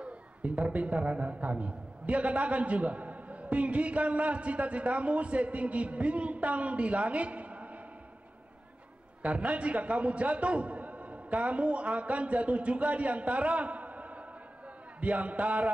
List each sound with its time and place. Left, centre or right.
0.0 s a man's voice: right
9.2 s a man's voice: right